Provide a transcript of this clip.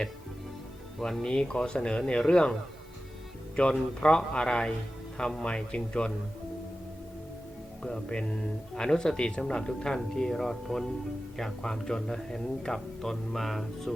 วันนี้ขอเสนอในเรื่อง จนเพราะอะไรทำไมจึงจน เพื่อเป็นอนุสติสำหรับทุกท่านที่รอดพ้นจากความจนและเห็นกับตนมาสู่